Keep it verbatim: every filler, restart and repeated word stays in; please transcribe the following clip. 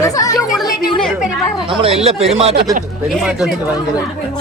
നമ്മളെ എല്ലാ പെരുമാറ്റത്തിൽ പെരുമാറ്റത്തിൽ ഭയങ്കര.